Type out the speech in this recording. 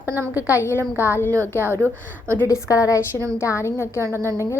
അപ്പം നമുക്ക് കയ്യിലും കാലിലും ഒക്കെ ആ ഒരു ഡിസ്കളറേഷനും ടാനിങ്ങും ഒക്കെ ഉണ്ടെന്നുണ്ടെങ്കിൽ.